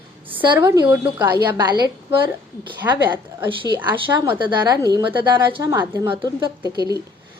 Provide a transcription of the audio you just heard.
सर्व निवडणुका या बॅलेटवर घ्याव्यात अशी आशा मतदारांनी मतदानाच्या माध्यमातून व्यक्त केली.